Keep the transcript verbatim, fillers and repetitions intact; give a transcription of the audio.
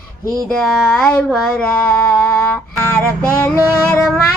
হৃদয় ভরা আর প্যানের।